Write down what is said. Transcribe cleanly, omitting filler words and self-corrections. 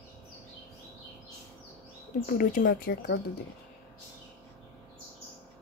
E por último aqui a cauda dele.